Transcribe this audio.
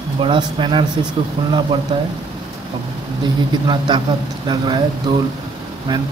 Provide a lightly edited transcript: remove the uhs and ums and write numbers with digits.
बड़ा स्पैनर से इसको खोलना पड़ता है। अब देखिए कितना ताकत लग रहा है, दो मैन।